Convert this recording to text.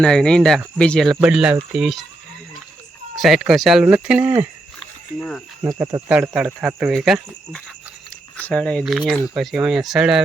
બનાવીને ઈંડા બીજે બદલાવતી. સાઈડ કો ચાલુ નથી ને? ના. નકર તો તડ તડ થતું હોય કા. સડાઈ દઈએ ને પછી અહીંયા સડાવી.